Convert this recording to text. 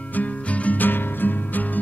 (no speech)